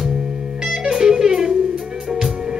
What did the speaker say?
(no speech)